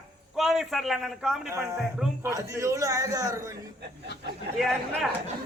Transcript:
கோவை சார்ல நான் காமெடி பண்ணிட்டேன். ரூம் போட்டு. அது எவ்வளவு அழகா இருக்கும். என்ன?